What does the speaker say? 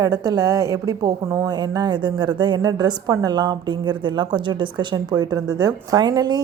இடத்துல எப்படி போகணும், என்ன இதுங்கிறத, என்ன ட்ரெஸ் பண்ணலாம் அப்படிங்கிறதெல்லாம் கொஞ்சம் டிஸ்கஷன் போயிட்டு இருந்தது. ஃபைனலி.